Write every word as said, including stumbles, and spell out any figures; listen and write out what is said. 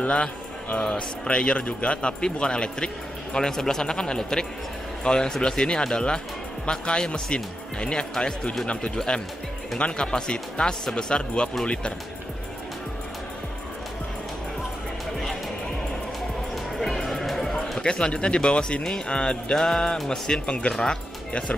Uh, sprayer juga, tapi bukan elektrik. Kalau yang sebelah sana kan elektrik. Kalau yang sebelah sini adalah pakai mesin. Nah, ini F K S tujuh enam tujuh M dengan kapasitas sebesar dua puluh liter. Oke, selanjutnya di bawah sini ada mesin penggerak ya.